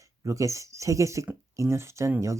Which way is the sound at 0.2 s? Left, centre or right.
Right.